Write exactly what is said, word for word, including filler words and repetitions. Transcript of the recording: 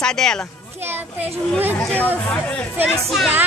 Dela? Que ela esteja muito felicidade.